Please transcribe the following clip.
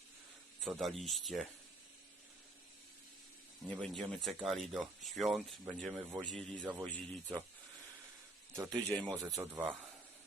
Co daliście. Nie będziemy czekali do świąt, będziemy wozili, zawozili co tydzień, może co dwa.